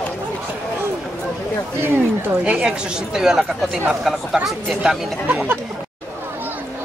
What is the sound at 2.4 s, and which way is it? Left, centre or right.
Speech, centre.